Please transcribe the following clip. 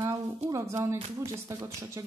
Urodzonych 23.